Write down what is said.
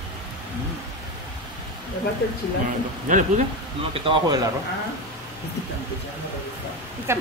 Le falta el cilantro. ¿Ya le puse? No, que está abajo del arroz. Ah. Este campechano.